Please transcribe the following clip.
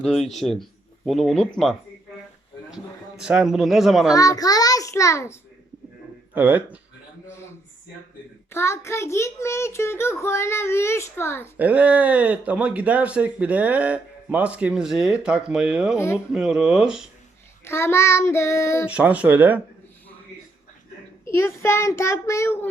İçin. Bunu unutma. Sen bunu ne zaman anladın? Arkadaşlar. Evet. Parka gitmeyin çünkü koronavirüs var. Evet ama gidersek bile maskemizi takmayı unutmuyoruz. Tamamdır. Sen söyle. Lütfen takmayı.